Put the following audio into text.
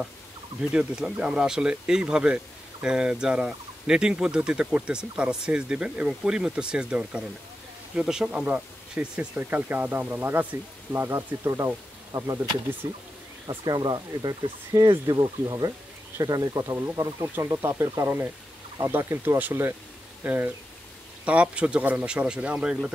Video দিয়েছিলাম যে আমরা আসলে এইভাবে যারা নেটিং পদ্ধতিতে করতেছেন তারা সেচ দিবেন এবং পরিমিত সেচ দেওয়ার কারণে। প্রিয় দর্শক, আমরা সেই সেচটাই কালকে আদা আমরা লাগাচ্ছি, লাগার চিত্রটাও আপনাদেরকে দিছি। আজকে আমরা এটাতে সেচ দেব কিভাবে সেটা নিয়ে কথা বলবো, কারণ প্রচণ্ড তাপের কারণে আদা কিন্তু আসলে তাপ সহ্য করে না সরাসরি। আমরা এগুলোতে।